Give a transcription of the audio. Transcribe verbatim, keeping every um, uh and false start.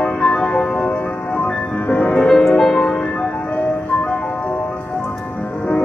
(no speech)